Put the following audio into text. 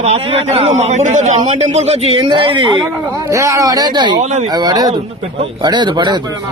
మా గుడికి వచ్చి, హనుమాన్ టెంపుల్ వచ్చి ఏందిరా ఇది? ఏ ఆడ పడేద్దు, అవి పడేదు, పడేదు, పడేదు.